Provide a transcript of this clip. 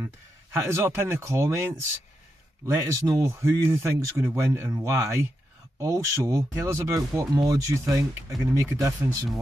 Hit us up in the comments. Let us know who you think is going to win and why. Also, tell us about what mods you think are going to make a difference and